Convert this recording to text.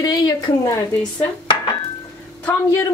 Yakın neredeyse. Tam yarım.